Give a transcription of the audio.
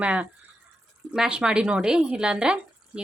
Mash ಮಾಡಿ ನೋಡಿ, ಇಲ್ಲಾಂದರೆ.